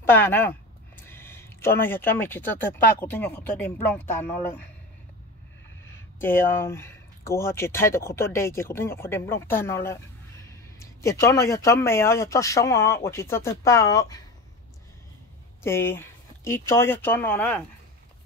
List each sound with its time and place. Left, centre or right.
0.0 s speech: centre
5.9 s speech: centre
15.6 s speech: centre